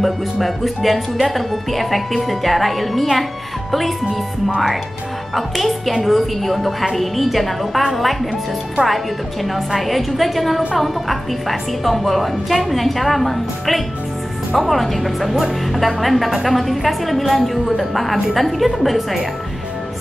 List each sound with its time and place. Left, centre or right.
0.0 s a woman's voice: centre
5.3 s a woman's voice: centre